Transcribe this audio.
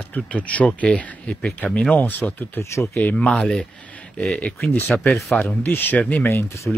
Tutto ciò che è peccaminoso, a tutto ciò che è male, e quindi saper fare un discernimento.